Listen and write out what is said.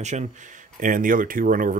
And the other two run over.